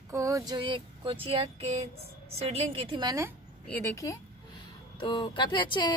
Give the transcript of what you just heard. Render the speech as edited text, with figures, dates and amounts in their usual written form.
को जो ये कोचिया के सीडलिंग की थी मैंने, ये देखिए, तो काफ़ी अच्छे हैं।